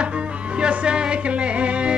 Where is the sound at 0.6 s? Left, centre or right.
Right.